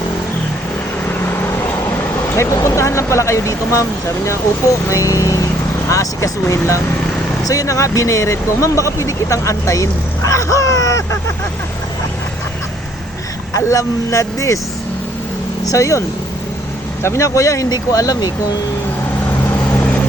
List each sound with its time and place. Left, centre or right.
2.3 s speech: left
13.6 s speech: left
15.6 s speech: left